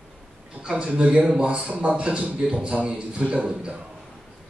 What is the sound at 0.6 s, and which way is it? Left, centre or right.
A man's voice, centre.